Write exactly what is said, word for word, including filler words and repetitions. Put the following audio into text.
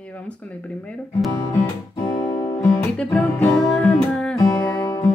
Vamos con el primero. Y te proclamarán.